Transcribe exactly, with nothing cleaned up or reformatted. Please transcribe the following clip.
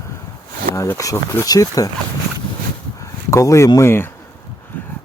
А якщо включити, коли ми